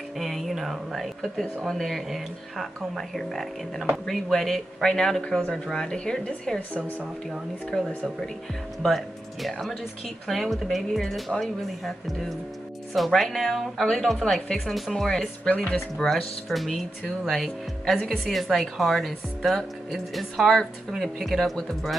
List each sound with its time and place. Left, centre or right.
0.2 s speech: centre
4.8 s speech: centre
8.8 s speech: centre
16.1 s speech: centre